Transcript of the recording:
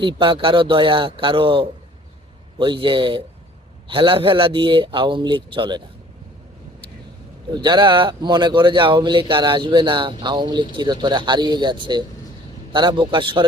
কৃপা, কারো দয়া, কারো ওই যে হেলাফেলা দিয়ে আওয়ামী লীগ চলে না। যারা মনে করে যে আওয়ামী লীগ আর আসবে না, আওয়ামী লীগ চিরতরে হারিয়ে গেছে, তারা বোকার।